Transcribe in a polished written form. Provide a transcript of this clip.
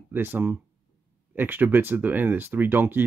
There's some extra bits at the end. There's three donkeys.